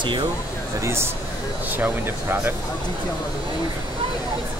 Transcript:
That is showing the product.